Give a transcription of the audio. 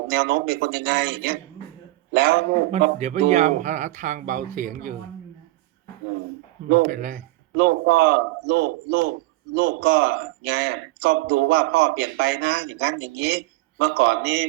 แนวโน้มเป็นคนยังไงอย่างเงี้ย แล้วลูกก็ มันเดี๋ยวพยายามหาทางเบาเสียงอยู่ อืม ไม่เป็นไร ลูกก็ไงก็ดูว่าพ่อเปลี่ยนไปนะ อย่างนั้นอย่างนี้ เมื่อก่อนนี้